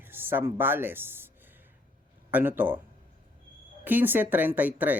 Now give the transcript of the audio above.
Zambales. Ano to? 1533.